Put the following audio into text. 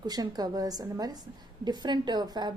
Cushion covers, அந்த மாதிரி different.